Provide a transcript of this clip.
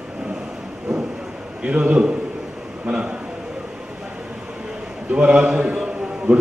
ఈరోజు మన దువ్వరాజు.